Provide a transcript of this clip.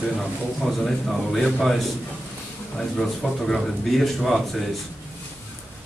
Vienā kolhozā netālu Liepājas aizbrauc fotografēt biešu vācējus.